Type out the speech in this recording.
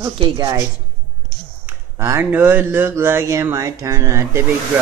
Okay, guys. I know it looked like it might turn out to be gross.